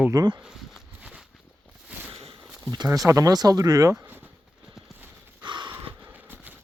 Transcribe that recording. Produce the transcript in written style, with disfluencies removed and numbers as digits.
Olduğunu. Bir tanesi adama da saldırıyor ya.